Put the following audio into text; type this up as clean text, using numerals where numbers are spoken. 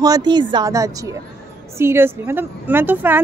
बहुत ही ज़्यादा अच्छी है, सीरियसली। मतलब मैं तो फ़ैन।